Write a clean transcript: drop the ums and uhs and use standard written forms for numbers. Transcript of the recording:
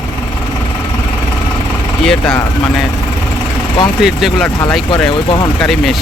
ইয়েটা মানে কংক্রিট যেগুলো ঢালাই করে ওই বহনকারী মেশিন।